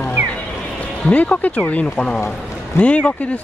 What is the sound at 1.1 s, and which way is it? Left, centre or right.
Speech, left.